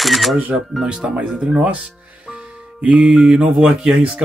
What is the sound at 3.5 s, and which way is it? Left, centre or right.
Speech, right.